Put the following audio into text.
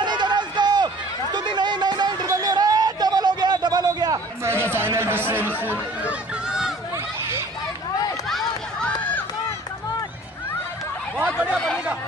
नहीं देना इसको। स्तुति नहीं नहीं नहीं, ड्रिबल नहीं हो रहा, डबल हो गया, डबल हो गया। फाइनल। बहुत बढ़िया बनेगा।